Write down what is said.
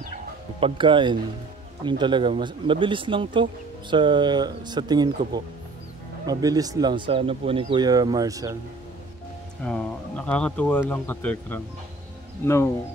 Pagkain, yun talaga. Mabilis lang to sa tingin ko po. Mabilis lang sa ano po ni Kuya Marshall. Nakakatuwa lang, Katekram. No.